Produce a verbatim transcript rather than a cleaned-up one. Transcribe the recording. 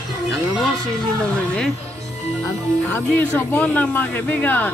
Alam mo, si Ninong Rene, abiso po ng mga kaibigan.